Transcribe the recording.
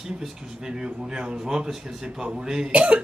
Parce que je vais lui rouler un joint parce qu'elle sait pas rouler.